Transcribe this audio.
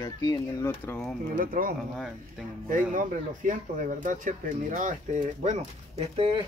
Aquí en el otro hombro. En el otro hombro. Ajá, tengo morado. Ey, no, hombre, lo siento, de verdad, Chepe. Mira, bueno, este es